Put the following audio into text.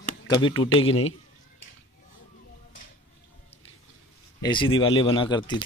कभी टूटेगी नहीं। ऐसी दीवारें बना करती थी।